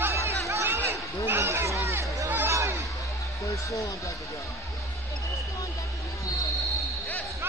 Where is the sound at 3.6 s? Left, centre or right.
Left.